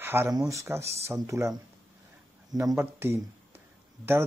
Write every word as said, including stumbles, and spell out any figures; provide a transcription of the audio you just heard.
Hormones का संतुलन। Number तीन, दर्द।